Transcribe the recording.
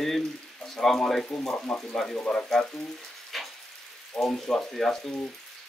Assalamualaikum warahmatullahi wabarakatuh. Om Swastiastu.